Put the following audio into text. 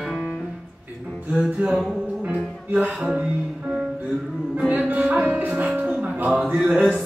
إمتى تعود يا حبيب الروح؟ اضحك، افتح تمك. بعد.